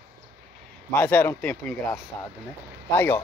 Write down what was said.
Mas era um tempo engraçado, né? Tá aí, ó.